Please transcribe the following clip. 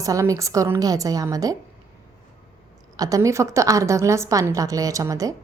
मसाला mix करून घ्यायचा यामध्ये. आता मी फक्त अर्धा ग्लास पाणी टाकलं याच्यामध्ये.